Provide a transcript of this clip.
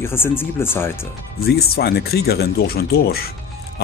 Ihre sensible Seite. Sie ist zwar eine Kriegerin durch und durch,